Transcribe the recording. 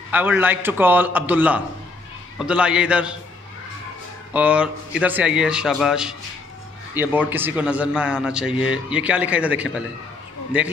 I would like to call Abdullah. Abdullah आइए इधर और इधर से आइए, शाबाश। ये बोर्ड किसी को नज़र ना आना चाहिए। ये क्या लिखा है इधर देखें, पहले देख।